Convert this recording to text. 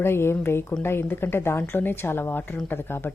ఏం వేయకుండా, ఎందుకంటే దాంట్లోనే చాలా వాటర్ ఉంటుంది కాబట్టి.